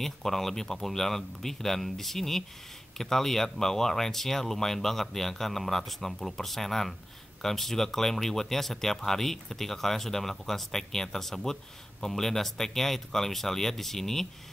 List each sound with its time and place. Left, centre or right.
0.0 s speech: centre